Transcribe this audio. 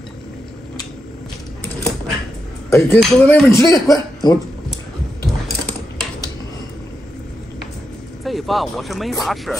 哎，给各位妹妹，你吃这个，快我。这饭我是没法吃。